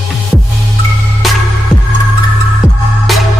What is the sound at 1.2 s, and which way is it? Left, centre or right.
Music, centre.